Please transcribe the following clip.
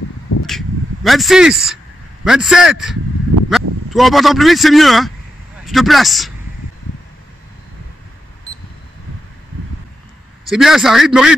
26, 27. Tu vois, en partant plus vite, c'est mieux, hein. Tu te places. C'est bien ça, rythme, rythme.